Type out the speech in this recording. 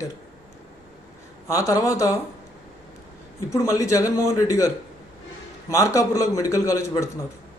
ఆ తర్వాత ఇప్పుడు మళ్ళీ జగన్మోహన్ రెడ్డి గారు మార్కాపూర్లో ఒక మెడికల్ కాలేజ్ పెడుతున్నారు.